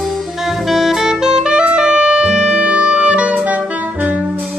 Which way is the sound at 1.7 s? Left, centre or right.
Right.